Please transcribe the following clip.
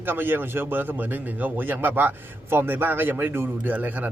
การมาเยือนของเชลเบิร์นเสมอ1-1ครับผมก็ยังแบบว่าฟอร์มในบ้านก็ยังไม่ได้ดูดุเดือดอะไรขนาด